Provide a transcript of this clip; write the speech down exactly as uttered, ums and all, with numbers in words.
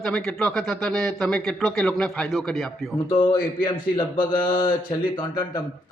તમે કેટલો વખત હતા ને તમે કેટલો કે લોકોને ફાયદો કરી આપ્યો? હું તો એપીએમસી લગભગ છેલ્લી ત્રણ ત્રણ ટર્મ.